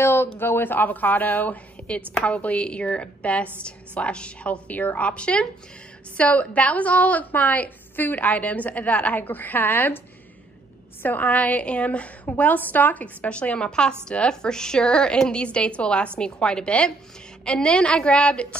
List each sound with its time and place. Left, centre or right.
0.0 s a woman's voice: left
11.0 s a woman's voice: left